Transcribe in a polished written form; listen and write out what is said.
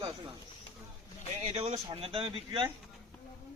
এটা বলে স্বর্ণের দামে বিক্রি হয়।